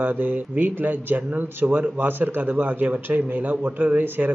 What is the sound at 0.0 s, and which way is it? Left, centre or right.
A man's voice, right.